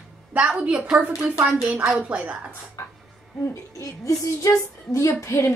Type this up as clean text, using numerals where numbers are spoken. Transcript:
That would be a perfectly fine game. I would play that. This is just the epitome.